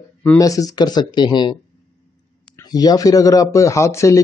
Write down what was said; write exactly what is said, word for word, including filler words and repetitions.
Message कर सकते हैं। या फिर अगर आप हाथ से लिख।